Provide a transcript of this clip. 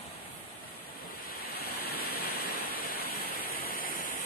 (no speech)